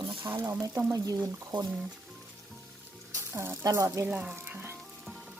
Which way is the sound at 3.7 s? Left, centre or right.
Right.